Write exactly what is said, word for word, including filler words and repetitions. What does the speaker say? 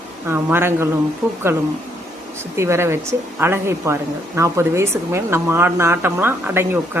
மரங்களும் பூக்களும் சுற்றி வர வச்சு அழகை பாருங்கள். நாற்பது வயசுக்கு மேல் நம்ம ஆடின ஆட்டம்லாம் அடங்கி உட்கார்.